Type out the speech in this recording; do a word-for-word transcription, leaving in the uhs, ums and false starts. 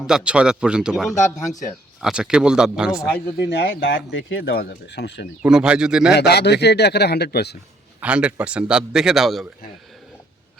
দাঁত ছয় দাঁত পর্যন্ত বাড়বে। কেবল দাঁত ভাঙছে আর। আচ্ছা, কেবল দাঁত ভাঙছে। কোনো ভাই যদি নেয় দাঁত দেখে দেওয়া যাবে, সমস্যা নেই। কোনো ভাই যদি নেয় হ্যাঁ, দাঁত হয়েছে এটা একেবারে hundred percent. Hundred percent দাঁত দেখে দেওয়া যাবে। হ্যাঁ।